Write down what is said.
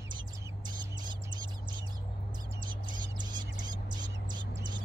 (no speech)